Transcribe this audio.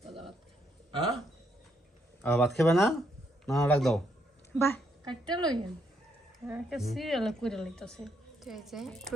হ্যাঁ। আর ভাত খাবে না? না, রাখ দাও। বাহ। কাটতে লইেন, একটা সিরিয়াল করে লইতাছে। তো এই যে।